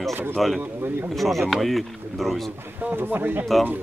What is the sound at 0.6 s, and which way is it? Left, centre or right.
Speech, right.